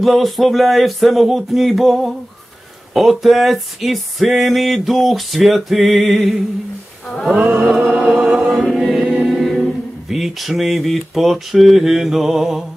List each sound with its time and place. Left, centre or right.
0.0 s a sound: centre
7.3 s music: right
8.7 s choir: centre
9.3 s speech: centre